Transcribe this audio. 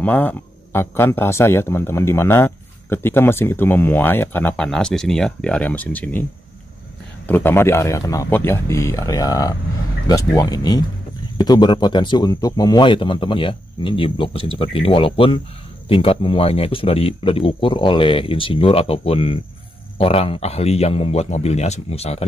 Akan terasa ya teman-teman, dimana ketika mesin itu memuai karena panas di sini ya, di area mesin sini, terutama di area knalpot ya, di area gas buang ini, itu berpotensi untuk memuai ya teman-teman ya. Ini di blok mesin seperti ini, walaupun tingkat memuainya itu sudah diukur oleh insinyur ataupun orang ahli yang membuat mobilnya misalkan.